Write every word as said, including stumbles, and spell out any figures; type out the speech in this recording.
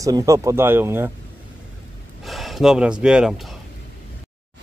Mi opadają, nie? Dobra, zbieram to.